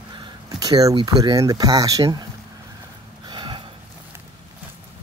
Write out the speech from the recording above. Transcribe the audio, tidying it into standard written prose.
The care we put in, the passion.